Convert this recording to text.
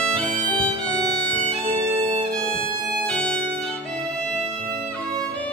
(no speech)